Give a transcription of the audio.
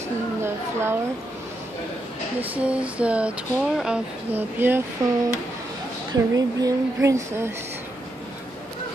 The flower. This is the tour of the beautiful Caribbean princess.